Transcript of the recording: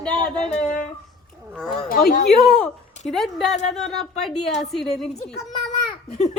അതാണ്. അയ്യോ, ഇതെന്താന്ന് പറഞ്ഞ പടിയാസിടെ എനിക്ക്.